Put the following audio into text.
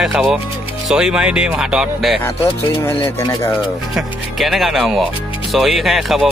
খাব, চহী মাৰি দিম হাতত দে। হাতত চহী মাৰিলে কেনেকা হ'ব? কেনেকা নহ'ব, চহী খাই খাব।